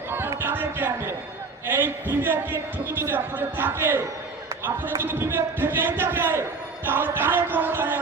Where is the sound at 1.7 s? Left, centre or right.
Right.